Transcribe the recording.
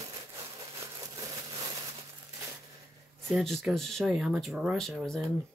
See, that just goes to show you how much of a rush I was in.